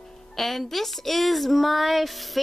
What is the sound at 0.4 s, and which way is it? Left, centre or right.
Speech, centre.